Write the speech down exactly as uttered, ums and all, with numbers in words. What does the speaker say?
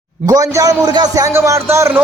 ಗೊಂಜಾಳ ಮುರ್ಗಾಸ್ ಹೆಂಗ ಮಾಡ್ತಾರ.